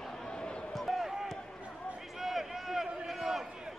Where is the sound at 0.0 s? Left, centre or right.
Centre.